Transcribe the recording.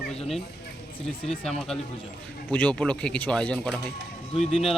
সার্বজনীন শ্রী শ্রী শ্যামাকালী পুজো। পুজো উপলক্ষে কিছু আয়োজন করা হয়? 2 দিনের।